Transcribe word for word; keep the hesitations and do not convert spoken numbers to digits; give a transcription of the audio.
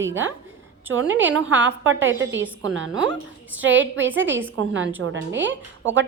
చూడండి, నేను హాఫ్ పట్ అయితే తీసుకున్నాను, స్ట్రైట్ పీసే తీసుకుంటున్నాను చూడండి. ఒకటి.